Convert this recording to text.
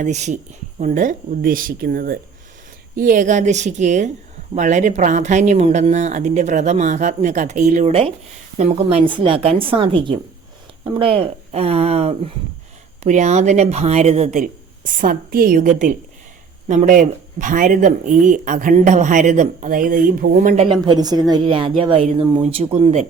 ഏകാദശി കൊണ്ട് ഉദ്ദേശിക്കുന്നത്. ഈ ഏകാദശിക്ക് വളരെ പ്രാധാന്യമുണ്ടെന്ന് അതിന്റെ വ്രതമാഹാത്മ്യ കഥയിലൂടെ നമുക്ക് മനസ്സിലാക്കാൻ സാധിക്കും. നമ്മുടെ പുരാതന ഭാരതത്തിൽ സത്യയുഗത്തിൽ നമ്മുടെ ഭാരതം, ഈ അഖണ്ഡ ഭാരതം, അതായത് ഈ ഭൂമണ്ഡലം ഭരിച്ചിരുന്ന ഒരു രാജാവായിരുന്നു മുചുകുന്ദൻ.